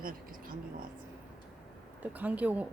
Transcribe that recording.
이렇게 감기가 왔어. 또 감기.